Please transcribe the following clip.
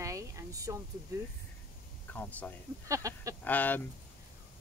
And Chanteboeuf. Can't say it.